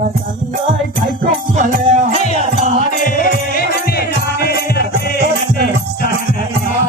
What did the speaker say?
தங்காய் கைக்கும். தானே நன்னே நானே நன்னே நன்னே.